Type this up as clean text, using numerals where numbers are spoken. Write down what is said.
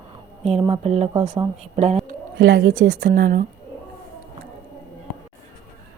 నేను మా పిల్లల కోసం ఎప్పుడైనా ఇలాగే చేస్తున్నాను.